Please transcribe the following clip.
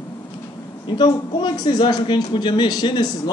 Então, como é que vocês acham que a gente podia mexer nesses